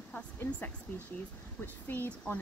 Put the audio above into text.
Plus insect species which feed on